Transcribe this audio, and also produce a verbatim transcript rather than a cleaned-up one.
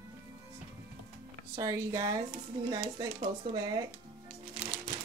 Sorry, you guys. This is the United States Postal bag.